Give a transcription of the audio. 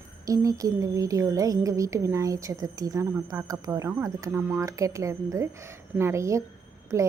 இன்றைக்கி இந்த வீடியோவில் எங்கள் வீட்டு விநாயகர் சதுர்த்தி தான் நம்ம பார்க்க போகிறோம். அதுக்கு நான் மார்க்கெட்லேருந்து நிறைய.